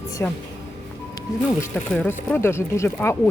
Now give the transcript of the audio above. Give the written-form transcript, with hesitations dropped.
Знову ж таки, розпродажу дуже. А.